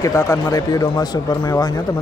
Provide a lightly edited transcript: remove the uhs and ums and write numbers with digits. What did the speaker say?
Kita akan mereview domba super mewahnya, teman.